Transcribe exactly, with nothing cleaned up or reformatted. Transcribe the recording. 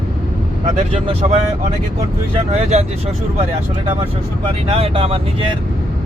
তাদের জন্য সবাই অনেকে কনফিউশন হয়ে যান যে শ্বশুর বাড়ি। আসলে এটা আমার শ্বশুর বাড়ি না, এটা আমার নিজের।